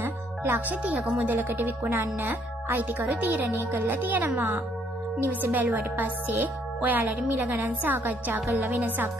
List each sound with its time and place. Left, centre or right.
0.0 s music: right
0.8 s speech: centre